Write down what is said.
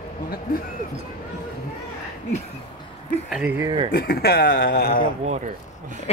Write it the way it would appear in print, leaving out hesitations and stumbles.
Out of here. I got water.